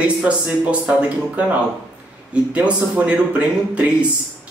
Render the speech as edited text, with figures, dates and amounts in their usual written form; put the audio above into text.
Para ser postado aqui no canal. E tem o Sanfoneiro Premium 3,